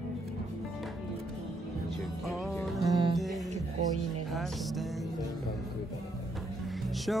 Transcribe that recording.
うん、結構いい値段します。バンクーバーだから。